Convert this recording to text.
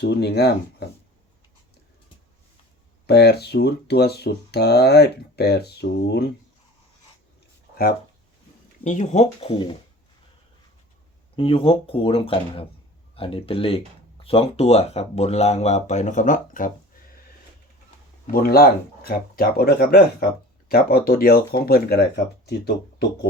0นี่งามครับ 80ตัวสุดท้ายเป็น 80ครับ มีอยู่6คู่ มีอยู่6คู่นำกันครับ อันนี้เป็นเลข2ตัวครับ บนล่างว่าไปเนาะครับเนาะครับ บนล่างครับ จับเอาเด้อครับเด้อครับ จับเอาตัวเดียวของเพิ่นก็ได้ครับ ที่ตกโก